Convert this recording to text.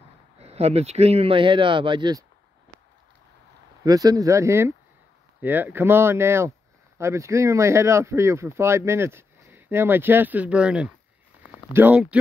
I've been screaming my head off. I just... Listen, is that him? Yeah, come on now. I've been screaming my head off for you for 5 minutes. Now my chest is burning. Don't do